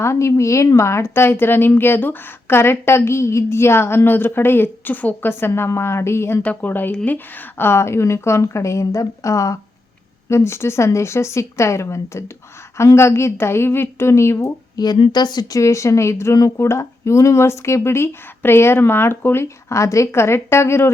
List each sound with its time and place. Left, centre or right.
0.0 s a woman's voice: left
6.4 s a woman's voice: left
14.8 s a woman's voice: left